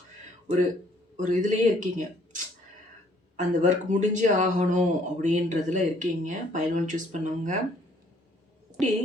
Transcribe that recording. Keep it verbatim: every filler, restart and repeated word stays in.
ஒரு ஒரு இதுலேயே இருக்கீங்க. அந்த ஒர்க் முடிஞ்சே ஆகணும் அப்படின்றதுல இருக்கீங்க. File one choose பண்ணவங்க.